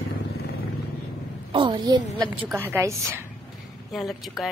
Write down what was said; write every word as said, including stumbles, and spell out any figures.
और ये लग चुका है गाइस, यहाँ लग चुका है।